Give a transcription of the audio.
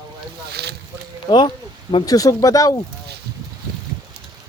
Oh, magsusugba daw.